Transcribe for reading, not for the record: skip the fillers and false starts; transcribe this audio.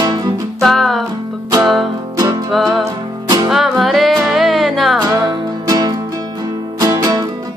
Pa, pa, pa, pa, pa, Amarena.